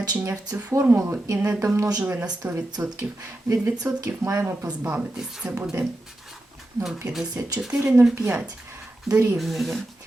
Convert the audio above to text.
Значення в цю формулу і не домножили на 100%. Від відсотків маємо позбавитись. Це буде 0,5405 дорівнює.